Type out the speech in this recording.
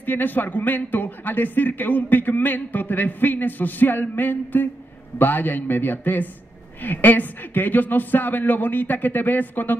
Tiene su argumento al decir que un pigmento te define socialmente. Vaya inmediatez. Es que ellos no saben lo bonita que te ves cuando